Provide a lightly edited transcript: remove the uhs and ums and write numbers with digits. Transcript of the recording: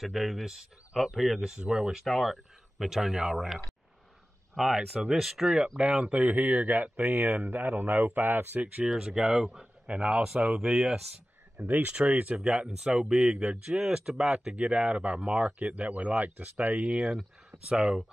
To do this up here, this is where we start. Let me turn y'all around. All right, so this strip down through here got thinned, I don't know, 5-6 years ago, and also this. And these trees have gotten so big, they're just about to get out of our market that we like to stay in. So